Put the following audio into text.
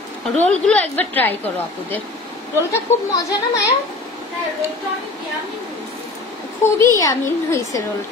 রোলগুলো একবার ট্রাই করো আপুদের। রোলটা খুব মজা না মায়া? হ্যাঁ, রোলটা অনেক ইয়ামি হয়েছে। খুবই ইয়ামিন হয়েছে রোলটা।